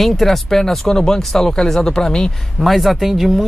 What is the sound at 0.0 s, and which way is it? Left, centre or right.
Speech, centre.